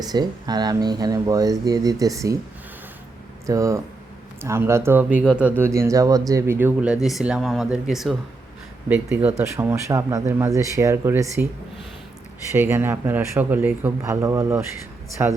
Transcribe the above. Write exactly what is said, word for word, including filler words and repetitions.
আর আমি এখানে ভয়েস দিয়ে দিতেছি। তো আমরা তো বিগত দুই দিন যাবৎ যে ভিডিওগুলো দিছিলাম, আমাদের কিছু ব্যক্তিগত সমস্যা আপনাদের মাঝে শেয়ার করেছি, সেখানে আপনারা সকলেই খুব ভালো ভালো।